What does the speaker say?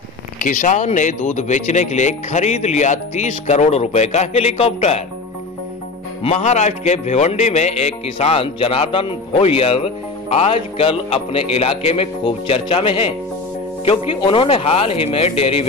किसान ने दूध बेचने के लिए खरीद लिया 30 करोड़ रुपए का हेलीकॉप्टर। महाराष्ट्र के भिवंडी में एक किसान जनार्दन भोयर आजकल अपने इलाके में खूब चर्चा में हैं, क्योंकि उन्होंने हाल ही में डेयरी।